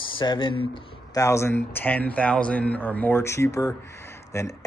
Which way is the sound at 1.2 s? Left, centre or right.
Left.